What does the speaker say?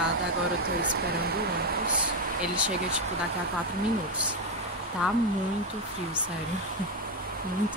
Agora eu tô esperando o ônibus. Ele chega, tipo, daqui a 4 minutos. Tá muito frio, sério. Muito.